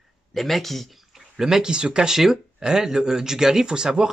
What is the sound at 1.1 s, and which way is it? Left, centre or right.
Speech, centre.